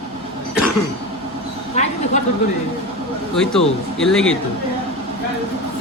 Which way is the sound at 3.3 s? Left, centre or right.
Centre.